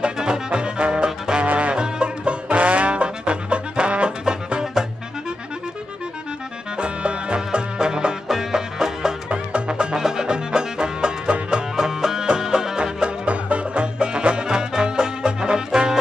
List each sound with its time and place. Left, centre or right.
0.0 s music: right
1.4 s music: right
1.8 s music: right
2.5 s trombone: right
6.8 s music: right
7.3 s music: right
8.3 s music: centre
9.3 s music: right
9.9 s music: centre
11.7 s music: centre
13.3 s music: right
13.9 s music: right